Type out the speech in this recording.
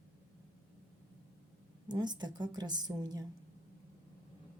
Ось така красуня.